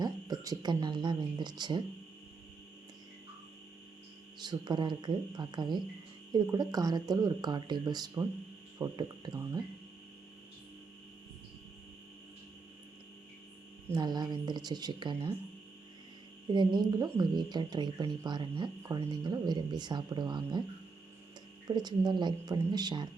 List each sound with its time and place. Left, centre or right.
0.0 s cricket: centre
4.4 s cricket: centre
6.3 s speech: centre
13.9 s speech: centre
16.5 s cricket: centre
21.7 s cricket: centre